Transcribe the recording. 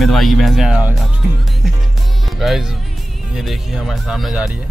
भाई की भैंसें आ चुकी हैं। गाइस ये देखिए हमारे सामने जा रही है।